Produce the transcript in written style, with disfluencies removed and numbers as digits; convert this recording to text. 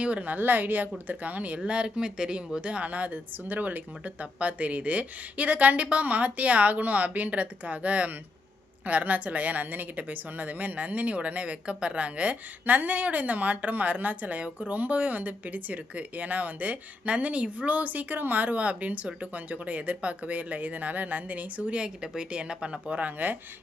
ஒரு நல்ல ஐடியா கொடுத்துருக்காங்கன்னு எல்லாருக்குமே தெரியும் போது, ஆனால் அது சுந்தரவல்லிக்கு மட்டும் தப்பாக தெரியுது. இதை கண்டிப்பாக மாற்றியே ஆகணும் அப்படின்றதுக்காக அருணாச்சலையா நந்தினி கிட்ட போய் சொன்னதுமே நந்தினி உடனே வெக்கப்படுறாங்க. நந்தினியோட இந்த மாற்றம் அருணாச்சலையாவுக்கு ரொம்பவே வந்து பிடிச்சிருக்கு. ஏன்னா வந்து நந்தினி இவ்வளோ சீக்கிரம் மாறுவா அப்படின்னு சொல்லிட்டு கொஞ்சம் கூட எதிர்பார்க்கவே இல்லை. இதனால நந்தினி சூர்யா கிட்ட போயிட்டு என்ன பண்ண போறாங்க?